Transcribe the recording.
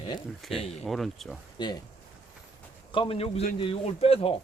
이렇게 예. 오른쪽. 예. 그러면 여기서 이제 이걸 빼서.